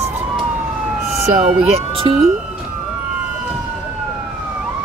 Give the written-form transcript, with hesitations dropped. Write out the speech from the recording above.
So we get two.